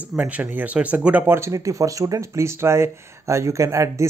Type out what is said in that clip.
Mentioned here. So it's a good opportunity for students. Please try. You can add this.